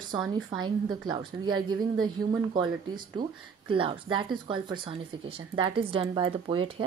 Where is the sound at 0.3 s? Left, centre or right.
Centre.